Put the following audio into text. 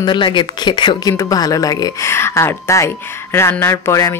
লাগে, খেতেও কিন্তু ভালো লাগে। আর তাই রান্নার পরে আমি